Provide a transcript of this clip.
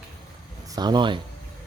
สาวน้อย